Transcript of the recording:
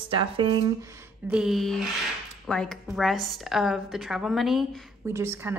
Stuffing the like rest of the travel money, we just kind